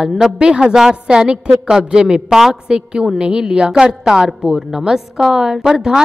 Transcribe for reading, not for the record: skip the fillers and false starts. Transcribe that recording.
90,000 सैनिक थे कब्जे में, पाक से क्यों नहीं लिया करतारपुर। नमस्कार।